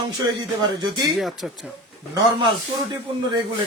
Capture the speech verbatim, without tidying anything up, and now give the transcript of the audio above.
ধ্বংস হয়ে যেতে পারে যদি জি আচ্ছা আচ্ছা। নর্মাল ত্রুটিপূর্ণ রেগুলেটর।